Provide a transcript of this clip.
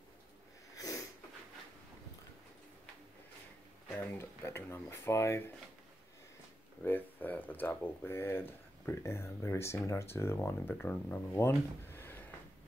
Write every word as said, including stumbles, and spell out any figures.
And bedroom number five with uh, the double bed, uh, very similar to the one in bedroom number one.